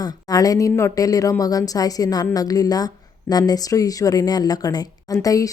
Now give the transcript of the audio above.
ನಾಳೆ ನಿನ್ನ ಹೊಟ್ಟೆಲಿರೋ ಮಗನ ಸಾಯಿಸಿ ನಾನು ನಗಲಿಲ್ಲ, ನನ್ನ ಹೆಸರು ಈಶ್ವರಿನೇ ಅಲ್ಲ ಕಣೆ ಅಂತ.